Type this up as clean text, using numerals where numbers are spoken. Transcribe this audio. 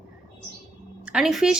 आणि फिश.